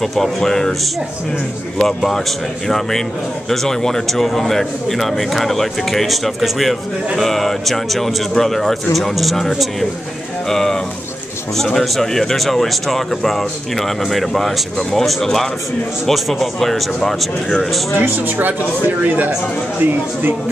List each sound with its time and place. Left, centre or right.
0.0 s speech: centre
1.9 s a man's voice: centre
10.5 s a man's voice: centre
17.9 s speech: right